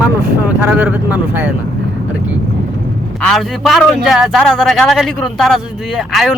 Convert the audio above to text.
মানুষ খারাপের মানুষ আয় না আর কি। আর যদি পারুন, যারা যারা গালাগালি করুন তারা যদি আয়ন।